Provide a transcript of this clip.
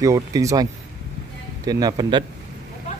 Kiosk kinh doanh trên phần đất.